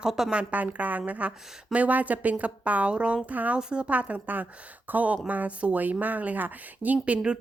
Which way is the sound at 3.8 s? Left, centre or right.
Right.